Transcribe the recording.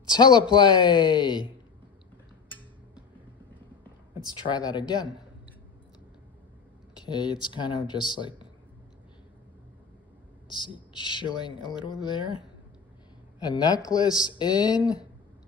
Teleplay! Let's try that again. Okay, it's kind of just like, let's see, chilling a little there. A necklace in.